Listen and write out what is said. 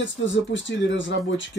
Наконец-то запустили разработчики.